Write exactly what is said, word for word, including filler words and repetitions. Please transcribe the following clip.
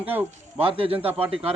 Bharatiya Janata party.